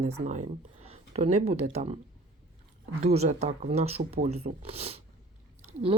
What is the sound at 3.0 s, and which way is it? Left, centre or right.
Speech, right.